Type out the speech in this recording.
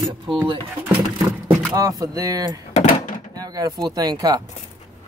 To pull it off of there. Now we got a full thing of copper.